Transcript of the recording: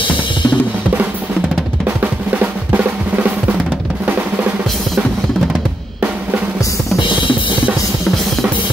(no speech)